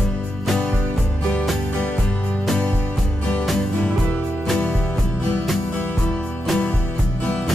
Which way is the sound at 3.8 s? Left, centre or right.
Left.